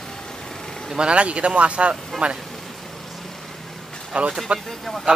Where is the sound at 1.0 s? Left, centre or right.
Right.